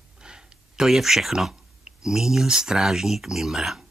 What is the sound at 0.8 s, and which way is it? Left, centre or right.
Speech, centre.